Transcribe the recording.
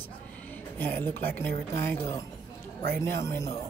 And how it look like and everything. Right now I'm in